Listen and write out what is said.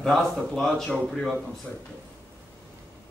Rasta plaća u privatnom sektoru.